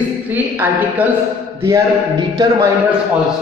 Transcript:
Three articles, they are determiners also.